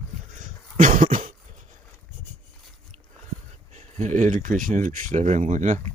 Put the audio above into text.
Erik peşine düştüler Memo'yla.